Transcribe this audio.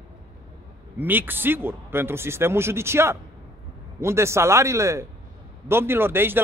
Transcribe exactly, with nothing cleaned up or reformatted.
Mic, sigur, pentru sistemul judiciar, unde salariile domnilor de aici de